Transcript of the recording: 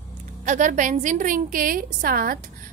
अगर benzene ring के साथ।